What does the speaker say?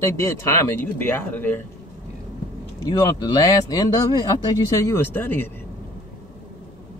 They did time it, you'd be out of there. You on the last end of it? I thought you said you were studying it.